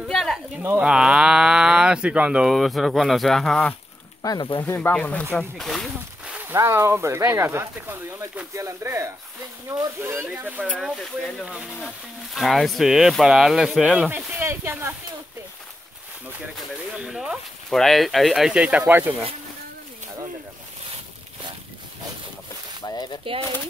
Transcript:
No. Ah, sí, cuando vos lo conoces, ajá. Bueno, pues en fin, vámonos entonces. ¿Qué dijo? Nada, hombre, véngase. Cuando yo me conté a la Andrea. Señor, pero yo le hice para darte celos, amor. Ay, sí, para darle celos. Me sigue diciendo así usted. ¿No quiere que le diga? No. Por ahí sí hay tacuacho, mira. ¿A dónde, Ramón? Ay, como que vaya a ver. ¿Qué hay ahí?